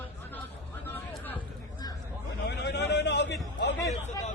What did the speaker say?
Oyna oyna oyna oyna oyna, al git al git.